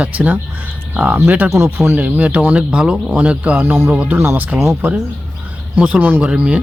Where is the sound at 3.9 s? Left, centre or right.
Right.